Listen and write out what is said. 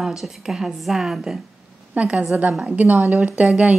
Cláudia fica arrasada. Na casa da Magnólia, Ortega.